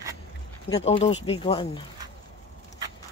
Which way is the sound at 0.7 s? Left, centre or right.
Centre.